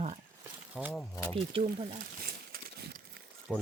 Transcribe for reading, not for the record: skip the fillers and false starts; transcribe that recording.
หอมหอม พี่จุ่มเพิ่นเอา